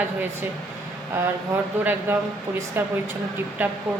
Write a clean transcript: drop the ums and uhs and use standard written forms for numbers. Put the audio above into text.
হয়েছে। আর ঘর দোর একদম পরিষ্কার পরিচ্ছন্ন টিপটাপ।